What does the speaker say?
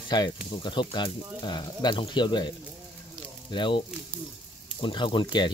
ใช่ผลกระทบการ ด้านท่องเที่ยวด้วย แล้ว คนเฒ่าคนแก่